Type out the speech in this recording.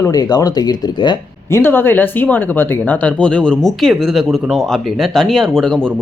கவனத்தை ஈர்த்திருக்கு. இந்த வகையில் சீமானுக்கு பார்த்தீங்கன்னா தற்போது ஒரு முக்கிய விருதை கொடுக்கணும் அப்படின்னு தனியார் ஊடகம் ஒரு